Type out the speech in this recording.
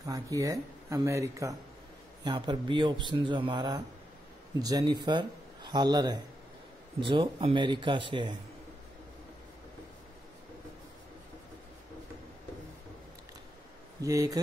कहाँ की है? अमेरिका। यहाँ पर बी ऑप्शन जो हमारा जेनिफर हालर है, जो अमेरिका से है। ये एक